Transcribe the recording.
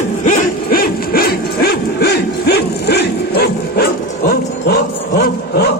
(no speech)